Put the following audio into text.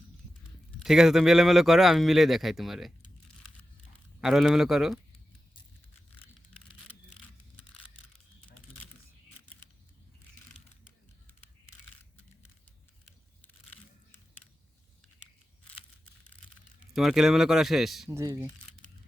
ঠিক আছে, তুমি এলোমেলো করো, আমি মিলে দেখাই তোমারে। আর এলোমেলো করো। তোমার এলোমেলো করা শেষ? জি জি।